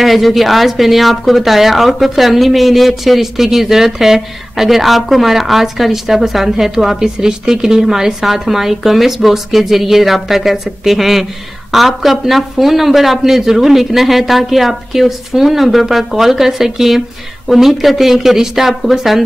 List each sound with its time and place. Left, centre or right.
0.0 s a woman's voice: centre